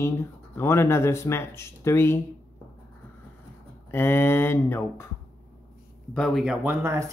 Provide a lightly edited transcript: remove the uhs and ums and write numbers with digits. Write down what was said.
I want another smash. 3. And nope. But we got one last